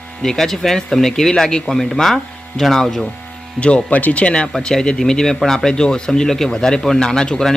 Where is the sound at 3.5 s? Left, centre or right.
Left.